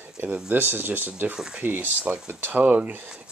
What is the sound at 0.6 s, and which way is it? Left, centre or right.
Speech, right.